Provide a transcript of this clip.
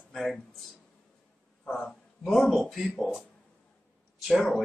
magnets. Normal people generally